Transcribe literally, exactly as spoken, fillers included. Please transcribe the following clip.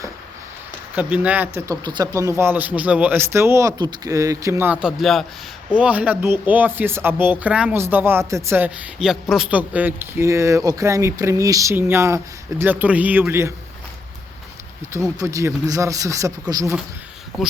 Кабінети, тобто це планувалось, можливо, С Т О, тут е, кімната для огляду, офіс або окремо здавати це як просто е, к- е, окремі приміщення для торгівлі і тому подібне. Зараз це все покажу вам.